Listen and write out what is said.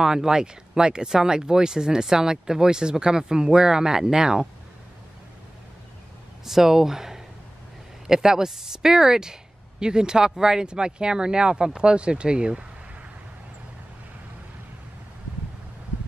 On like it sounded like voices, and it sounded like the voices were coming from where I'm at now. So if that was spirit, you can talk right into my camera now if I'm closer to you.